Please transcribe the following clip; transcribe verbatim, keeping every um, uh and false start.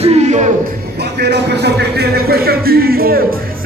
Io combatterò per ciò che credo e quel che vivo.